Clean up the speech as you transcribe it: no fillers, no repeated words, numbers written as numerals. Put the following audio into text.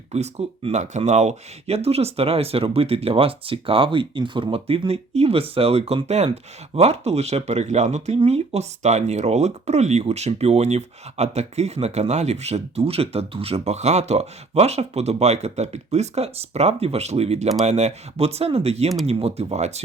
Підписку на канал. Я дуже стараюся робити для вас цікавий, інформативний і веселий контент. Варто лише переглянути мій останній ролик про Лігу Чемпіонів. А таких на каналі вже дуже та дуже багато. Ваша вподобайка та підписка справді важливі для мене, бо це надає мені мотивацію.